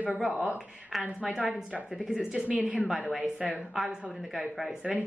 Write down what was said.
Rock, and my dive instructor, because it's just me and him, by the way, so I was holding the GoPro, so anything